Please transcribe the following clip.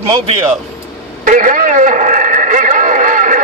Mobile. He go. He go.